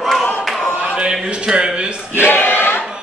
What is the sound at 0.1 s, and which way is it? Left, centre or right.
Clapping, centre.